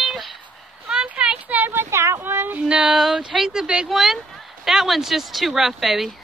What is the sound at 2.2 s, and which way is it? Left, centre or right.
Child singing, right.